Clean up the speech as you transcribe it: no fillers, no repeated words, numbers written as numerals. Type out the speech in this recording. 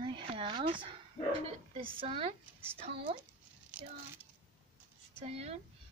I have put this on stone. Yeah, stone.